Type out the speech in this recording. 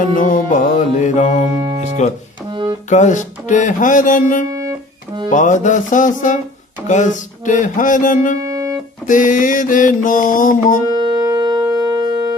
बाल राम। इसके बाद कष्ट हरन पादा सा सा, कष्ट हरन तेरे नाम।